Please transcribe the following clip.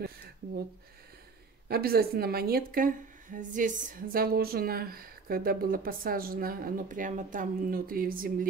Вот. Обязательно монетка здесь заложена, когда было посажено, оно прямо там внутри в земле.